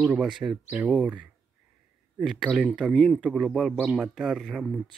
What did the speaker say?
Va a ser peor. El calentamiento global va a matar a muchísimos.